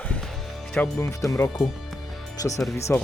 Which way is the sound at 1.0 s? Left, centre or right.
Left.